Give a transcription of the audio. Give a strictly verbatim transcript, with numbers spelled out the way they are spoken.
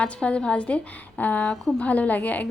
মাছ ফাছ ভাজতে খুব ভালো লাগে।